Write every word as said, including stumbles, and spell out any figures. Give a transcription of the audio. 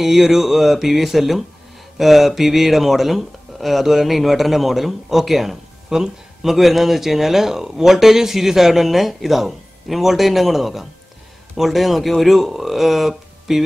ഈ ഒരു P V സെല്ലും പി വിയുടെ മോഡലും അതുപോലെ തന്നെ ഇൻവെർട്ടറിന്റെ മോഡലും ഓക്കെയാണ്. അപ്പം നമുക്ക് വരുന്നതെന്ന് വെച്ച് കഴിഞ്ഞാൽ വോൾട്ടേജ് സീരീസ് ആയതുകൊണ്ട് തന്നെ ഇതാവും. ഇനി വോൾട്ടേജിന്റെ അങ്ങോട്ട് നോക്കാം. വോൾട്ടേജ് നോക്കി ഒരു പി വി.